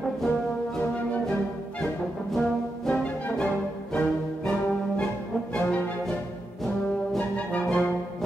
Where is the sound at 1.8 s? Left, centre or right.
Centre.